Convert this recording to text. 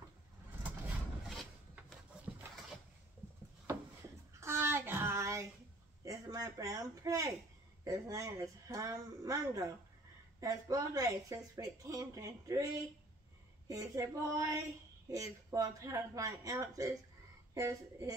Hi guys, this is my brown pig. His name is Mundo. His birthday is 6/15/23. He's a boy. He's 4 pounds 1 ounces. His